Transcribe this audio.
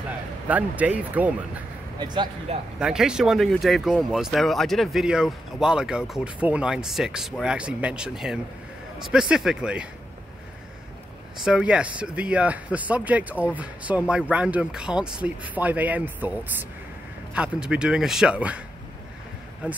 Than Dave Gorman. Exactly that. Now, in case you're wondering who Dave Gorman was, I did a video a while ago called 496 where I actually mentioned him specifically. So yes, the subject of some of my random can't sleep 5 AM thoughts happened to be doing a show. And